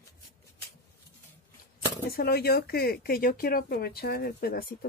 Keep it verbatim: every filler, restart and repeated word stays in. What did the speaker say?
Es solo yo que, que yo quiero aprovechar el pedacito.